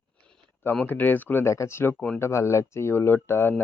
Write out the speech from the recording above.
তো আমাকে ড্রেসগুলো দেখাচ্ছিলো কোনটা ভালো লাগছে, ইয়েলোটা।